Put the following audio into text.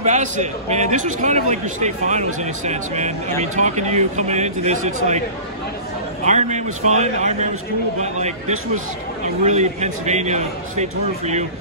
Bassette, man, this was kind of like your state finals in a sense, man. I mean, talking to you coming into this, it's like Ironman was fun, Ironman was cool, but like this was a really Pennsylvania state tournament for you.